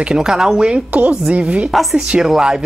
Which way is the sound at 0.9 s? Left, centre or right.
Right.